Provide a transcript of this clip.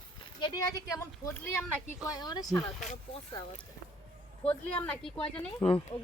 এটি আজ কেমন ফজলি আম না কি কয়, ওরে শালা তোর পচা আছে। ফজলি আম না কি কয় জানি।